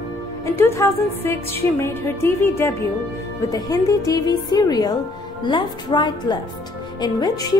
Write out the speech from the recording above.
In 2006, she made her TV debut with the Hindi TV serial Left Right Left, in which she